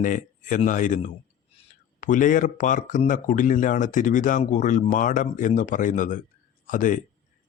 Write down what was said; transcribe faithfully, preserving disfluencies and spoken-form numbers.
എന്നായിരുന്നു. പുലയർ പാർക്കുന്ന കുടിലിനാണ് തിരുവിതാംകൂറിൽ മാടം എന്ന് പറയുന്നത്. അതെ.